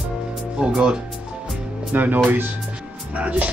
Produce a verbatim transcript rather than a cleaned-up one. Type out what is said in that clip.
All good, no noise. I just